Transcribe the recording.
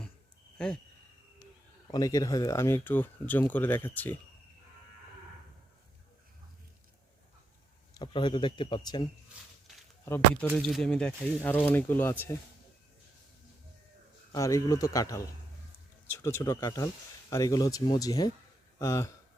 হ্যাঁ, অনেকের হয়, আমি একটু জুম করে দেখাচ্ছি, আপনারা হয়তো দেখতে পাচ্ছেন। আরও ভিতরে যদি আমি দেখাই, আরও অনেকগুলো আছে। আর এগুলো তো কাঁঠাল, ছোট ছোট কাঁঠাল। আর এগুলো হচ্ছে মজি। হ্যাঁ।